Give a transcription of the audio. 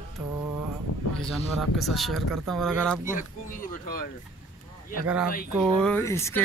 तो ये जानवर आपके साथ शेयर करता हूँ और अगर आपको इसके।